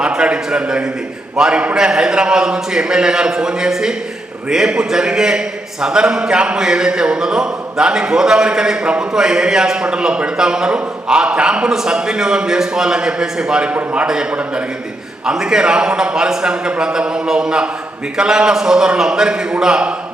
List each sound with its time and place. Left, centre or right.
0.0 s a man's voice: centre